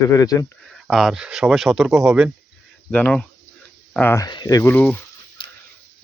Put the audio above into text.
পেরেছেন। আর সবাই সতর্ক হবেন যেন এগুলো।